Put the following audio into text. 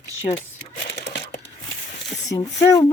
Зараз сінце.